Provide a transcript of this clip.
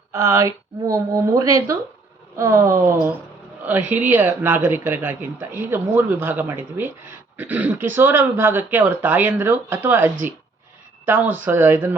ಮೂರನೇದು ಹಿರಿಯ ನಾಗರಿಕರಿಗಾಗಿ ಅಂತ. ಹೀಗೆ ಮೂರು ವಿಭಾಗ ಮಾಡಿದ್ವಿ. ಕಿಶೋರ ವಿಭಾಗಕ್ಕೆ ಅವರ ತಾಯಂದಿರು ಅಥವಾ ಅಜ್ಜಿ ತಾವು ಇದನ್ನು.